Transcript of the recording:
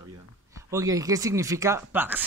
Vida, ¿no? Oye, ¿qué significa Pax?